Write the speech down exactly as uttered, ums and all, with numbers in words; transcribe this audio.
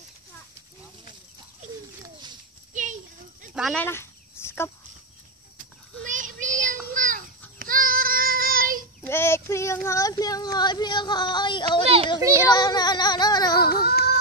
បានហើយណាស្កប់មេភ្លៀងហើយភ្លៀងហើយភ្លៀងហើយអូយណាណាណាណា។